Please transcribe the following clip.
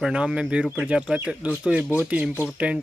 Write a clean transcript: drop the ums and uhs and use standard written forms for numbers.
प्रणाम। मैं भेरू प्रजापत। दोस्तों ये बहुत ही इम्पोर्टेंट।